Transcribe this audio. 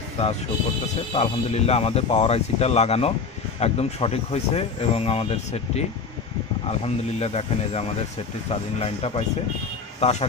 Charge show করতেছে। তো আলহামদুলিল্লাহ আমাদের পাওয়ার আইসিটা লাগানো একদম সঠিক হয়েছে এবং আমাদের সেটটি আলহামদুলিল্লাহ দেখেন এই যে আমাদের সেটটি চার্জিং লাইনটা পাইছে। তো আশা